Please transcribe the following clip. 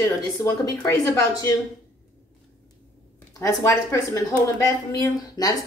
Or this one could be crazy about you. That's why this person been holding back from you. Now this